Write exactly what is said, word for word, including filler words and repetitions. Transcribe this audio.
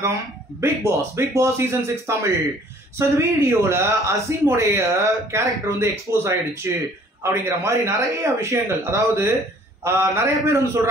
Bigg Boss Bigg Boss season six Tamil. So இந்த வீடியோவில் அசீமோடைய character வந்து எக்ஸ்போஸ் ஆயிடுச்சு அப்படிங்கிற மாதிரி நிறைய விஷயங்கள், அதாவது நிறைய பேர் வந்து சொல்றாங்க.